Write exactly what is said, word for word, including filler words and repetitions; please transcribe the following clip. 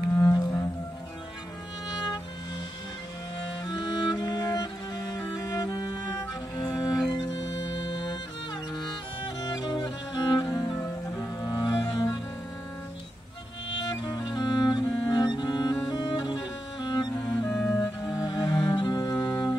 (no speech)